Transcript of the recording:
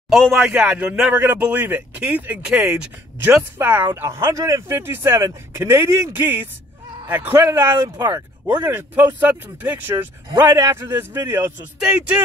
Oh my God, you're never gonna believe it. Keith and Cage just found 157 Canadian geese at Credit Island Park. We're gonna post up some pictures right after this video, so stay tuned.